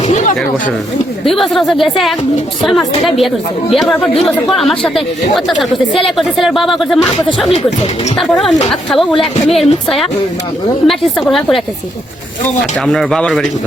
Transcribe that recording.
1.5 বছর। 2 বছর হচ্ছে গেছে, 6 মাস থেকে বিয়ে করছে। বিয়ে করার পর 2 বছর পর আমার সাথে অত্যাচার করছে, ছেলে করছে, ছেলের বাবা করছে, মা করছে, সবই করছে। তারপরে আমি ভাত খাবো বলে একটা মেয়ের মুখ ছায়া মাটির চাপড় করে রেখেছি। আচ্ছা, আপনার বাবার বাড়ি কোথায়?